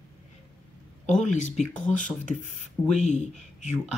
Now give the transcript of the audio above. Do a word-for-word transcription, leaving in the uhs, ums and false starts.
All is because of the way you are.